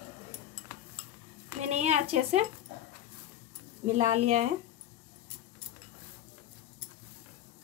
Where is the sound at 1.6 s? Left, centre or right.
Right.